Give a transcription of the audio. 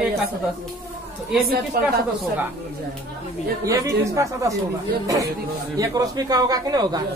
ए का सदस्य, तो ए भी किसका सदस्य होगा? ये भी किसका सदस्य होगा? ए क्रॉस बी का होगा कि नहीं होगा?